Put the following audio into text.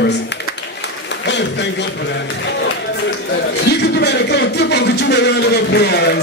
Oh, thank God for that. You can do better. Come on, give Uncle Chuma a round of applause.